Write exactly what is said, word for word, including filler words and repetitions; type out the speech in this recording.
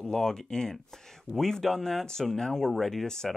Log in. We've done that, so now we're ready to set